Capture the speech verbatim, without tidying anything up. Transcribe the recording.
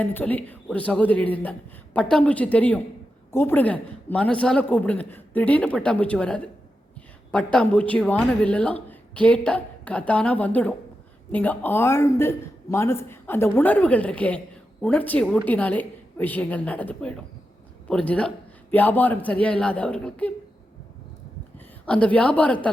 சொல்லி ஒரு சகோதரி எழுதியிருந்தாங்க. பட்டாம்பூச்சி தெரியும், கூப்பிடுங்க, மனசால் கூப்பிடுங்க, திடீர்னு பட்டாம்பூச்சி வராது. பட்டாம்பூச்சி வானவில்லெல்லாம் கேட்டால் தானாக வந்துடும். நீங்கள் ஆழ்ந்து மனசு அந்த உணர்வுகள் இருக்கே, உணர்ச்சியை ஊட்டினாலே விஷயங்கள் நடந்து போயிடும். புரிஞ்சுதா? வியாபாரம் சரியாக இல்லாதவர்களுக்கு அந்த வியாபாரத்தை.